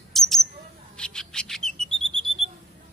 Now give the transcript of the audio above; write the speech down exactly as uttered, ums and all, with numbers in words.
(no speech)